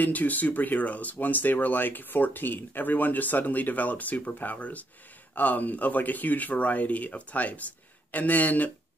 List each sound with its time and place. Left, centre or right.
0.0 s speech: left